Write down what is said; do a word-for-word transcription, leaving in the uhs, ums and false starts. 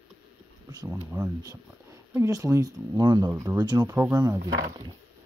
I just want to learn something. If I can just learn the original program, I'd be happy.